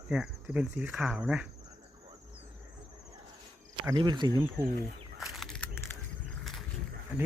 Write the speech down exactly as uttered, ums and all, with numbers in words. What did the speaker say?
เนี่ยจะเป็นสีขาวนะ อันนี้เป็นสีชมพู อันนี้